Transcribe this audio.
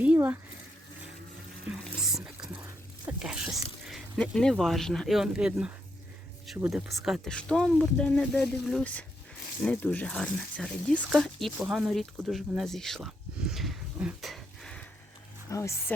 Біла. Ну, смикнула. Таке щось. Неважно. І он видно, що буде пускати штомбур, де-не-де дивлюсь. Не дуже гарна ця редиска і погано рідко дуже вона зійшла. От. А ось ця.